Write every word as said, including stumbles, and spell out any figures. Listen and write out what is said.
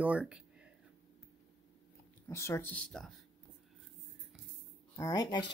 York. All sorts of stuff. All right, next.